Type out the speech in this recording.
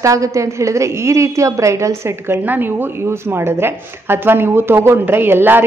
ಆಗುತ್ತೆ ಅಂತ ಹೇಳಿದ್ರೆ ಈ ರೀತಿಯ ಬ್ರೈಡಲ್ ಸೆಟ್ಗಳನ್ನ ನೀವು ಯೂಸ್ ಮಾಡಿದ್ರೆ ಅಥವಾ ನೀವು ತೊಗೊಂಡ್ರೆ ಎಲ್ಲ.